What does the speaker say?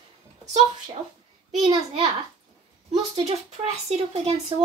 Softshell, being as they are, must have just pressed it up against the